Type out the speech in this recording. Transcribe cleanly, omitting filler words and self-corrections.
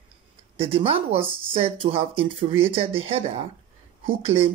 The demand was said to have infuriated the herder, who claimed